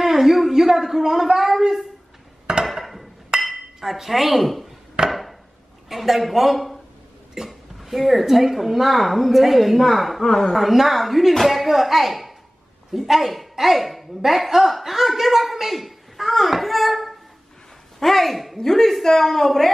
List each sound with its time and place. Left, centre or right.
0.0 s speech: centre
2.6 s a sound: centre
3.5 s speech: centre
5.0 s chop: right
5.9 s a man's voice: centre
10.2 s a woman's voice: centre
10.6 s speech: centre
18.6 s a woman's voice: centre